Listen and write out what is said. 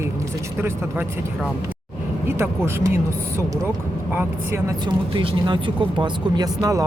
Гривні за 420 грам. І також мінус 40 акція на цьому тижні на цю ковбаску м'ясна.